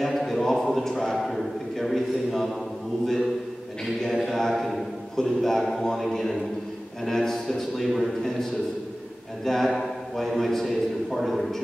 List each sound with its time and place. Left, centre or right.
0.0 s a sound: centre
1.1 s a man's voice: centre
4.0 s a man's voice: centre
9.4 s a man's voice: centre